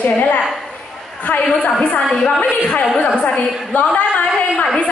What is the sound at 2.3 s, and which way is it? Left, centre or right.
A woman's voice, left.